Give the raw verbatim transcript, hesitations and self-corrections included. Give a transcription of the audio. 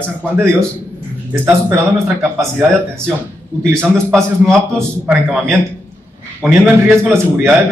San Juan de Dios está superando nuestra capacidad de atención, utilizando espacios no aptos para encamamiento, poniendo en riesgo la seguridad del